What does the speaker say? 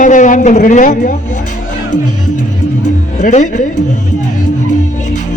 ஆண்கள் ரெடியா? ரெடி.